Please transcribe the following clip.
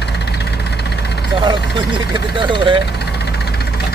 चाल कोनी कित करो है।